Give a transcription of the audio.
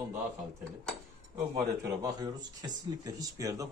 Daha kaliteli. Ön varyatöre bakıyoruz. Kesinlikle hiçbir yerde